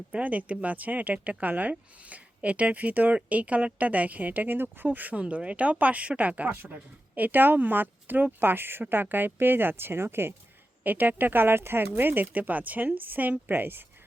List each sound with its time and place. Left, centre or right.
0.1 s speech: right
5.2 s speech: right
10.8 s speech: right